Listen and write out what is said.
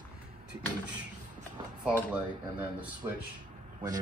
to each fog light, and then the switch when